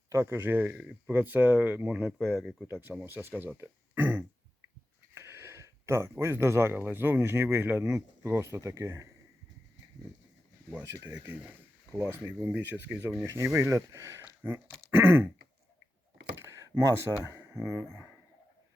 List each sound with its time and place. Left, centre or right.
0.1 s speech: right
1.9 s speech: centre
2.6 s speech: right
3.6 s a sound: right
5.1 s a sound: right
6.7 s speech: right
11.2 s speech: right
13.2 s speech: right
14.8 s throat clearing: right
16.4 s a sound: right
17.6 s speech: right